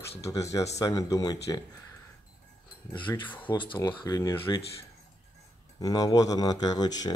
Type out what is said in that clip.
Что, друзья, сами думайте, жить в хостелах или не жить. Ну вот она, короче,